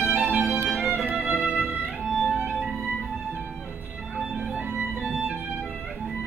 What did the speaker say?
(no speech)